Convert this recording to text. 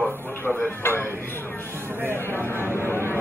Utrobe tvoje, Isus.